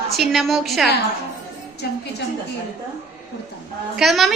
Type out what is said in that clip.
చిన్న మోక్ష. చమ్కి చమ్కి కుడతాం. కదా మమ్మీ.